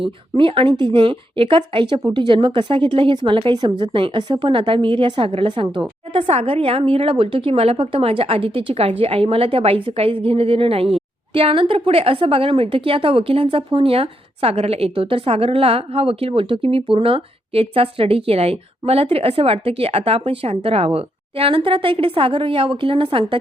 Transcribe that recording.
मी आणि तिने एकाच आईच्या पोटी जन्म कसा घेतला हेच मला काही समजत नाही, असं पण आता मीर या सागरला सांगतो. आता सागर या मीरला बोलतो की मला फक्त माझ्या आदित्यची काळजी आहे, मला त्या बाईचं काहीच घेणं देणं नाही. त्यानंतर पुढे असं बघायला मिळतं की आता वकिलांचा फोन या सागरला येतो. तर सागरला हा वकील बोलतो की मी पूर्ण केसचा स्टडी केलाय, मला तरी असं वाटतं की आता आपण शांत राहावं. त्यानंतर आता इकडे सागर या वकिलांना सांगतात.